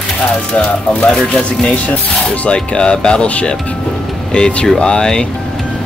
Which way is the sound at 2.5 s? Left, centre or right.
Left.